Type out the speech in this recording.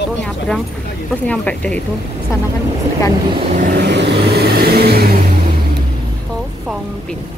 Tuh nyabrang terus nyampe deh itu sana kan Srikandi. Ho Fong Pin.